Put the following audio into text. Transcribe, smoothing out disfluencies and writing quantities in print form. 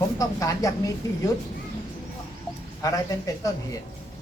ผมต้องการอยากมีที่ยึด อะไรเป็นต้นเหตุ